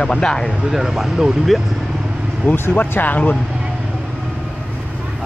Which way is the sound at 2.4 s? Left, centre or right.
Left.